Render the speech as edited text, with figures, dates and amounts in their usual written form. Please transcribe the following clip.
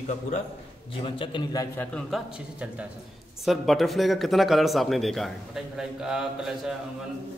का पूरा जीवन चक्र यानी लाइफ साइकिल उनका अच्छे से चलता है sir. Sir, butterfly का कितना कलर्स आपने देखा है? बटरफ्लाई का कलर सर अनुमान।